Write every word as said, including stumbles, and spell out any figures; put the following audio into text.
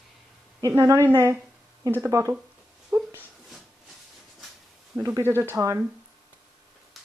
No, not in there. Into the bottle. Oops. A little bit at a time.